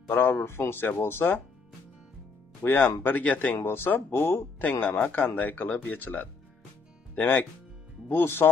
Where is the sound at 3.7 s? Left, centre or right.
Left.